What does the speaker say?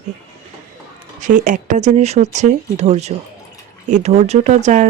সেই একটা জিনিস হচ্ছে ধৈর্য। এই ধৈর্যটা যার